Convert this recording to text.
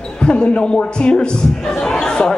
And then no more tears. Sorry.